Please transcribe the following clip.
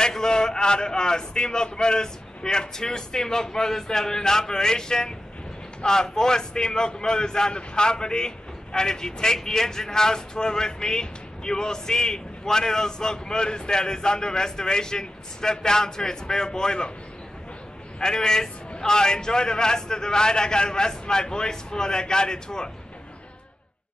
Regular steam locomotives. We have two steam locomotives that are in operation, four steam locomotives on the property, and if you take the engine house tour with me, you will see one of those locomotives that is under restoration stripped down to its bare boiler. Anyways, enjoy the rest of the ride. I got to rest my voice for that guided tour.